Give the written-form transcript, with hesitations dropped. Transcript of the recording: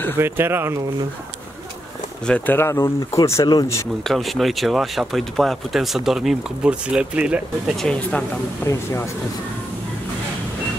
Veteranul în curse lungi. Mâncăm și noi ceva și apoi după aia putem să dormim cu burțile pline. Uite ce instant am prins eu astăzi.